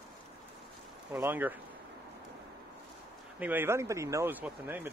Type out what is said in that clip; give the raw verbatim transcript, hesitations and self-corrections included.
Or longer. Anyway, if anybody knows what the name of